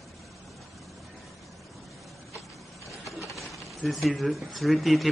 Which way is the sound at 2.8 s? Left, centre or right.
Centre.